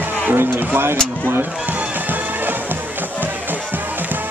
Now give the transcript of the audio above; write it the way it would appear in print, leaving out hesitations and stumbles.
There is a flag on the play.